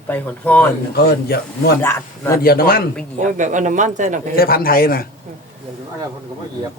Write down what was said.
ไปฮ้อน เขาเอิ้นเหยียบนวด นวดเหยียบน้ำมัน ไปเหยียบ โอ้ย แบบเอาน้ำมันใส่แล้วก็ ใช้พันไถน่ะ เหยียบน้ำมันแล้วเพิ่นก็มาเหยียบ